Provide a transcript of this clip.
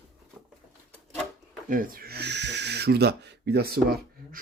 Evet. Şurada vidası var.